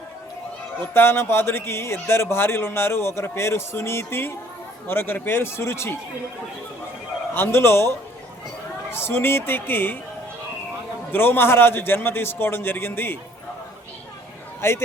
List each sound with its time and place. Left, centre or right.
0.9 s a man's voice: left
7.3 s a man's voice: left
8.9 s a man's voice: left
11.1 s a man's voice: left
14.6 s a man's voice: left